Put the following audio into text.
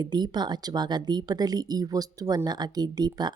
ದೀಪ ಹಚ್ಚುವಾಗ ದೀಪದಲ್ಲಿ ಈ ವಸ್ತುವನ್ನು ಹಾಕಿ ದೀಪ.